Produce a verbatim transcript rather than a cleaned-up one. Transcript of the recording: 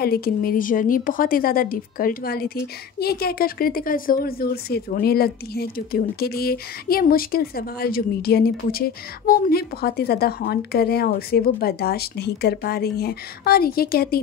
लेकिन मेरी जर्नी बहुत ही ज़्यादा डिफ़िकल्ट वाली थी। ये कहकर कृतिका ज़ोर ज़ोर से रोने लगती हैं, क्योंकि उनके लिए ये मुश्किल सवाल जो मीडिया ने पूछे वो उन्हें बहुत ही ज़्यादा हॉन्ट कर रहे हैं और उसे वो बर्दाश्त नहीं कर पा रही हैं। और ये कहती।